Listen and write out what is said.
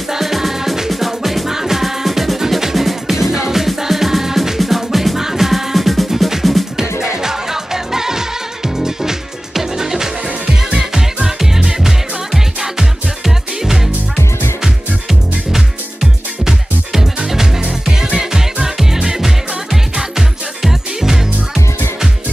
(no speech)